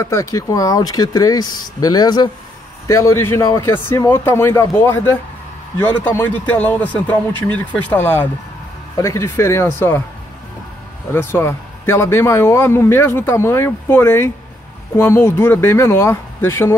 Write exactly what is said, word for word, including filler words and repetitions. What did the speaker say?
Tá aqui com a Audi Q três, beleza? Tela original aqui acima, olha o tamanho da borda e olha o tamanho do telão da central multimídia que foi instalado. Olha que diferença, ó. Olha só, tela bem maior, no mesmo tamanho, porém com a moldura bem menor, deixando